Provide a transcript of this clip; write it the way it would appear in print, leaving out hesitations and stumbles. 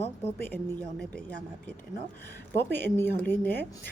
ဘောပင်အနီရောင်နဲ့ပဲရမှာဖြစ်တယ်နော်။ဘောပင်အနီရောင်လေးနဲ့။